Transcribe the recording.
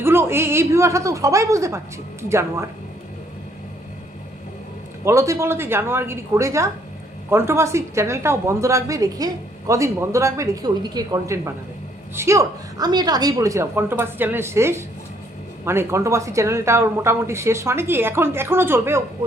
এগুলো এই ভিউয়ার্সরা তো সবাই বুঝতে পারছে কি জানোয়ার। পলতে পলতে জানোয়ারগিরি করে যা, কন্ট্রোভার্সি চ্যানেলটাও বন্ধ রাখবে, রেখে কদিন বন্ধ রাখবে, রেখে ওইদিকে কন্টেন্ট বানাবে। শিওর, আমি এটা আগেই বলেছিলাম, কন্ট্রোভার্সি চ্যানেল শেষ, মানে কন্ট্রোভার্সি চ্যানেলটা ওর মোটামুটি শেষ, মানে কি এখনও চলবে।